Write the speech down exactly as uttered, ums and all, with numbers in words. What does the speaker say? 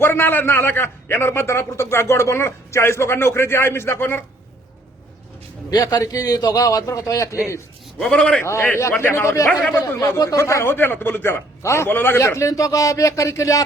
वर नाला नाला का येणार मतदानापुरतं गोड बोलणार, चाळीस लोकांना नोकरीची I miss दाखवणार. बेकारी केली तो गावात बरं का, तो एकली. हो, बरोबर आहे. ए, हा, एकल्याने तो वरती मावा- बस, बस, बेकारी केली. बस, बस, हो, त्याला, हो, त्याला, बोलू त्याला. का? बोलावं लागेल त्याला. एकलीने तो गा- बेकारी केली.